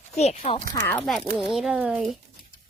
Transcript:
สีขาวๆแบบนี้เลย